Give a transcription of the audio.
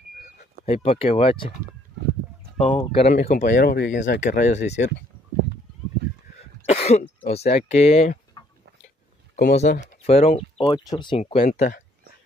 Ahí pa' que guachen. Vamos a buscar a mis compañeros porque quién sabe qué rayos se hicieron. O sea que, ¿cómo se? Fueron 8.50.